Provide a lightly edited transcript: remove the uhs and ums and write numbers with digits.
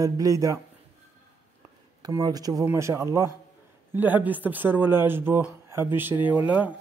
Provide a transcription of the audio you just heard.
البليدة كما راكم تشوفوا ما شاء الله. اللي حاب يستفسر ولا عجبوه حاب يشري ولا.